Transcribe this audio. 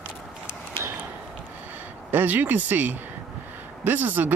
As you can see, this is a